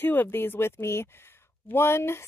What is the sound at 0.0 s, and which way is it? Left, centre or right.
A woman's voice, left.